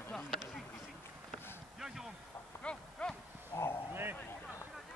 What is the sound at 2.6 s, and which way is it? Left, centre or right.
Speech, left.